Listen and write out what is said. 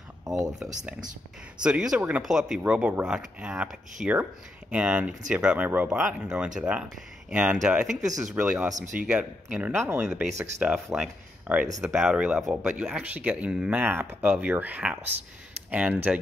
All of those things. So to use it, we're going to pull up the Roborock app here, and you can see I've got my robot. I can go into that. And I think this is really awesome. So you get, you know, not only the basic stuff like, all right, this is the battery level, but you actually get a map of your house. And